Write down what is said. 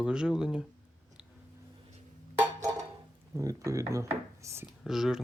Живлення. Ну, відповідно, жирне.